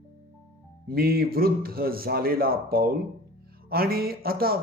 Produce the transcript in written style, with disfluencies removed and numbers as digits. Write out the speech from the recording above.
मी वृद्ध झालेला पौल आणि आता.